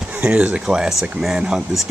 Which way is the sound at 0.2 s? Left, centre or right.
Centre.